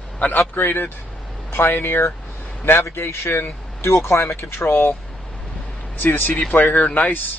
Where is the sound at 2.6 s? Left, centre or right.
Left.